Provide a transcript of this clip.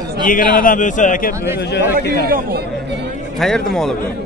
20dan bo'lsa aka, bir joyda ketadi. Qayerda moli bu?